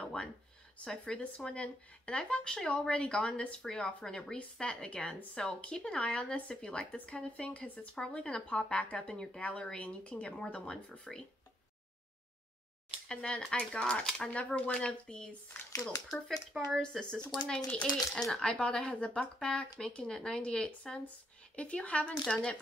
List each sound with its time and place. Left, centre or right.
0.0 s a sound: centre
0.8 s speech: centre
9.8 s speech: left
10.4 s speech: centre
13.1 s speech: centre
16.1 s speech: centre
17.1 s speech: centre